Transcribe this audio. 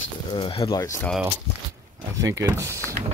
Headlight style. I think it's